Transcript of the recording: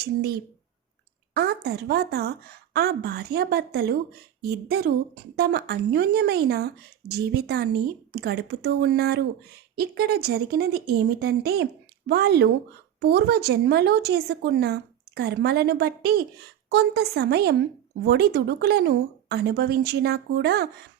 ఆ తర్వాత ఆ భార్యాభర్తలు ఇద్దరూ తమ అన్యోన్యమైన జీవితాన్ని గడుపుతూ ఉన్నారు. ఇక్కడ జరిగినది ఏమిటంటే, వాళ్ళు పూర్వజన్మలో చేసుకున్న కర్మలను బట్టి కొంత సమయం ఒడిదుడుకులను అనుభవించినా కూడా.